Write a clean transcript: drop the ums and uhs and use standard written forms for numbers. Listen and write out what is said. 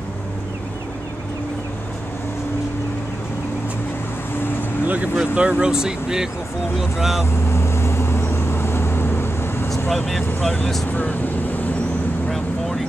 You're looking for a third row seat vehicle, four-wheel drive. This vehicle probably listed for around 40.